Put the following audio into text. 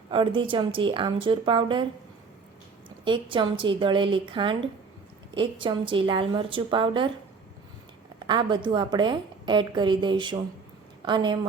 અડધી ચમચી આમચૂર પાવડર, 1 ચમચી દળેલી ખાંડ, 1 ચમચી લાલ મરચું પાવડર, આ બધું આપણે એડ કરી દઈશું અને.